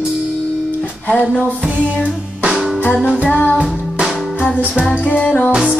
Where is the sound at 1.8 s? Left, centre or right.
Right.